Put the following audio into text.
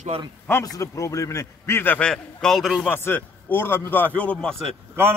Hamısının problemini bir dəfə qaldırılması, orada müdafiə olunması, qanun.